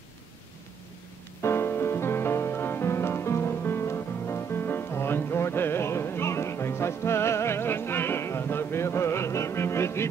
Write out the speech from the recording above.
On Jordan banks I stand, and the river is deep.